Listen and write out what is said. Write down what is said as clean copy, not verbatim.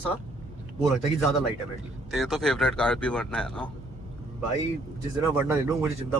सा वो लगता है कि ज़्यादा लाइट है मेरे लिए। तेरे तो फेवरेट कार भी वरना है ना भाई, जिस दिन मैं वरना ले लूँ मुझे चिंता।